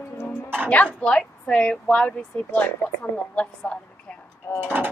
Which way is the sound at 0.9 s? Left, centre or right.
Centre.